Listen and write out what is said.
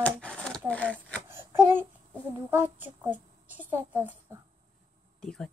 찢어졌어. 그럼 이거 누가 찍고 찢어졌어? 네가.